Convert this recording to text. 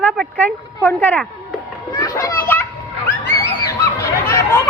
पटकन फोन करा.